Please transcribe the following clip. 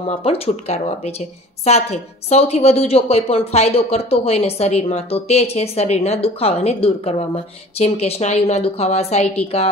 પણ છુટકારો આપે છે. સાથે સૌથી વધુ જો કોઈ પણ ફાયદો કરતો હોય ને શરીરમાં, તો તે છે શરીરના દુખાવાને દૂર કરવામાં, જેમ કે સ્નાયુના દુખાવા, સાયટિકા.